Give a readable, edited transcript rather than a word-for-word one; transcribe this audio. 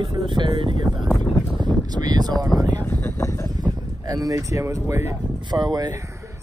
For the ferry to get back because we used all our money. And then the ATM was way far away.